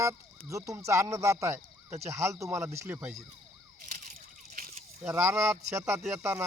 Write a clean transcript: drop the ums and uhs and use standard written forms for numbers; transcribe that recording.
जो तुमचा अन्नदाता आहे त्याचे हाल तुम्हाला दिसले पाहिजेत. या रानात शेतात येताना.